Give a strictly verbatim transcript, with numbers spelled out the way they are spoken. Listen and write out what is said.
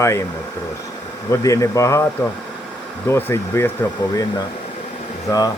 Трошки. Води небагато, досить швидко повинна.